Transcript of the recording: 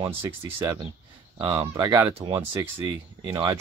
167. But I got it to 160. You know, I